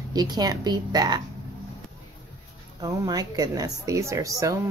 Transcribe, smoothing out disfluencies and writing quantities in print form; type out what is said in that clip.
You can't beat that. Oh my goodness, these are so